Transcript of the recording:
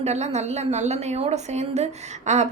பூண்டெல்லாம் நல்லா நல்லெண்ணெயோடு சேர்ந்து.